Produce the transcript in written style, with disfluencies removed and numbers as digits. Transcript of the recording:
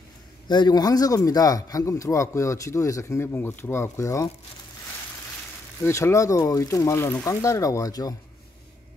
네, 지금 황석어입니다. 방금 들어왔고요. 지도에서 경매 본 거 들어왔고요. 여기 전라도 이쪽 말로는 깡다리라고 하죠.